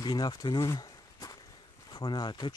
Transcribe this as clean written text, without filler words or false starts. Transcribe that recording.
In afternoon for now.